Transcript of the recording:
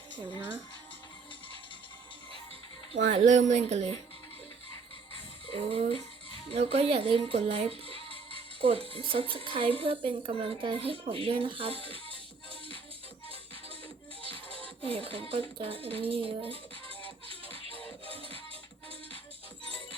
เห็นนะ มาเริ่มเล่นกันเลย โอ้ยแล้วก็อย่าลืมกดไลค์ กด Subscribe เพื่อเป็นกำลังใจให้ผมด้วยนะครับ นี่ผมก็จะอันนี้เลย